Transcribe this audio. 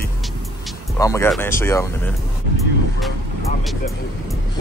But I'm gonna goddamn show y'all in a minute. You, bro. I'll make that move.